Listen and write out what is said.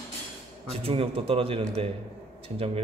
집중력도 떨어지는데 젠장.